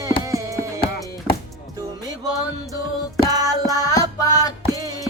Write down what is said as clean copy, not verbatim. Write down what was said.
তুমি বন্ধু কালা পাখি।